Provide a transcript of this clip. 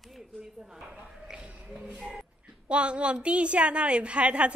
往地下那里拍，它。